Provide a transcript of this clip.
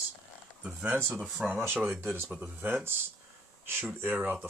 The vents of the front, I'm not sure why they did this, but the vents shoot air out the